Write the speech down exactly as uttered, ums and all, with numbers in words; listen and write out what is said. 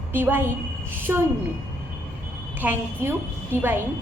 Divine, showing me. Thank you, Divine.